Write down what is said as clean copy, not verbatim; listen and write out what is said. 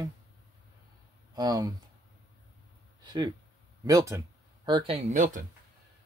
Shoot. Milton. Hurricane Milton.